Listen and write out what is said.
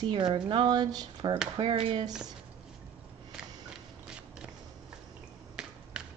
See or acknowledge for Aquarius.